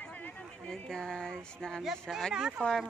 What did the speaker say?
Hey guys, naami sa Agio Farm.